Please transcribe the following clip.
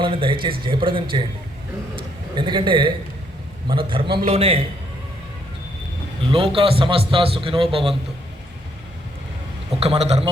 దయచేసి జయప్రదం చేయండి. ఎందుకంటే మన ధర్మంలోనే లోకా సమస్త సుఖినో భవంతు. ఒక్క మన ధర్మం.